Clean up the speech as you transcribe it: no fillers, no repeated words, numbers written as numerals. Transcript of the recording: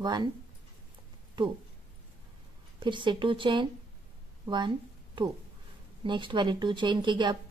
1 2, फिर से 2 chain 1 2, next वाले 2 चेन के गैप।